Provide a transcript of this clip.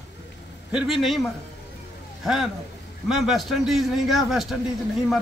फिर भी नहीं मरा है ना। मैं वेस्ट इंडीज नहीं गया, वेस्ट इंडीज नहीं मरा।